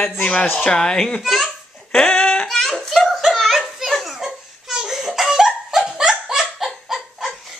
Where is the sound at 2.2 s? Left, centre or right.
Left.